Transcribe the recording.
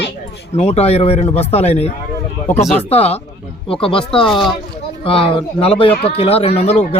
122 బస్తాలు అయినాయి. ఒక బస్తా 41 కిలో 200.